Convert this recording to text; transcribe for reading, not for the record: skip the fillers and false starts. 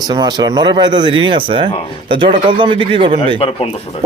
মাশাআল্লাহ, নরের পায়ে তো রিং আছে, হ্যাঁ? তা জোড়া কত দামে বিক্রি করবেন ভাই? একবারে 1500 টাকা।